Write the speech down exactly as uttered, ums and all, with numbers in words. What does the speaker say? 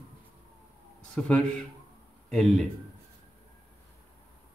sıfır elli.